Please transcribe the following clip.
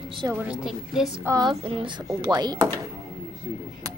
So we'll just take this off and it's white.